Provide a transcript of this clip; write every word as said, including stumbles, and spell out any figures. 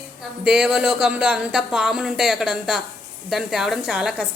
దేవలోకంలో అంతా పాములు ఉంటాయి అక్కడంతా. దాన్ని తేవడం చాలా కష్టం.